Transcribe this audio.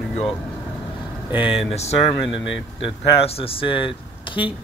New York. And the sermon, and the pastor said, keep